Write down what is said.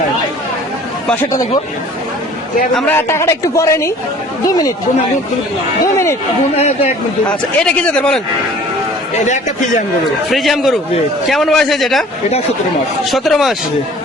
পাশেরটা দেখবো আমরা, টাকাটা একটু পরে নি, 2 মিনিট, 2 মিনিট। আচ্ছা, এটা কি জাতের বলেন? এটা একটা ফ্রিজিয়ান গরু। ফ্রিজিয়ান গরু। কেমন বয়স হয়েছে এটা? এটা 17 মাস। 17 মাস।